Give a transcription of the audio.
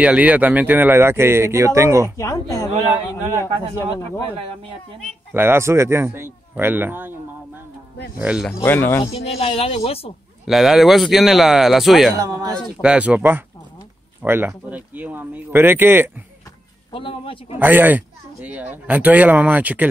Lidia también tiene la edad que yo tengo. Que antes había, y no la casa nosotros, pues, la edad mía tiene. La edad suya tiene. ¿Verdad? Años más o menos. ¿Verdad? Bueno, bueno. Tiene la edad de hueso. La edad de hueso tiene la suya. La de su papá. Hola. Por aquí un amigo. Pero es que... Hola, mamá, chica. Ay, ay. Entonces ella es la mamá de Chiquel.